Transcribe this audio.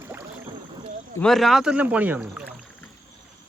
ഇവ രാത്രിയിലും പണിയാണ്.